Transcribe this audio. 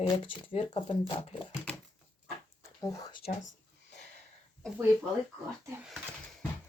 Як четвірка пентаклів. Ух, щас. Випали карти.